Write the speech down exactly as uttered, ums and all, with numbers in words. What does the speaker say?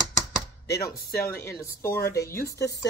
They don't sell it in the store. They used to sell.